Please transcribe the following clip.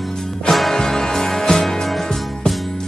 (no speech)